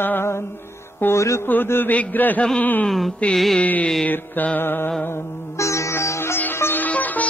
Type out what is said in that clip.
ഒരു പുതുവിഗ്രഹം തീർക്കാൻ.